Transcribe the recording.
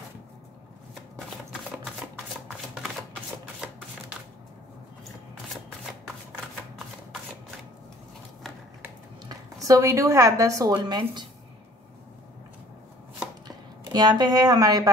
So we do have the soulmate. यहाँ पे है हमारे।